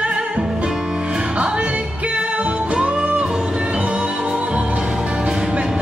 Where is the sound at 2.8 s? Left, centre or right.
Right.